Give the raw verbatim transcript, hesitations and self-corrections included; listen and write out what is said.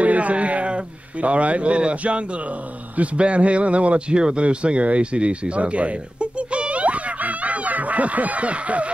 D C? All right. Well, uh, jungle. Just Van Halen, and then we'll let you hear what the new singer A C D C sounds Okay. like.